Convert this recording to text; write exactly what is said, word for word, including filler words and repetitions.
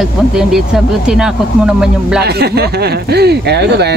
Nagpunta yun dito. Sabi ko, tinakot mo naman yung vlogger mo. Eh, ko ba?